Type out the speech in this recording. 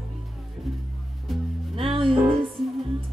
Now you listen.